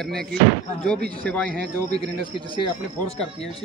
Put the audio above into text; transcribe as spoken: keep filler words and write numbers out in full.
करने की जो भी सेवाएं हैं, जो भी ग्रीनर्स की जिसे अपने फोर्स करती है।